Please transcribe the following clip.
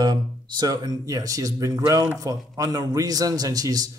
And yeah, she has been grown for unknown reasons, and she's